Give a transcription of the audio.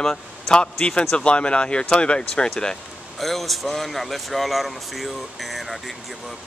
Top defensive lineman out here. Tell me about your experience today. It was fun. I left it all out on the field, and I didn't give up.